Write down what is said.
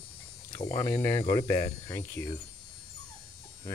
Go on in there and go to bed. Thank you.